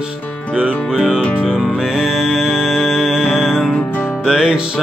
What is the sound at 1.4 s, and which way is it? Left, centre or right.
Music, right.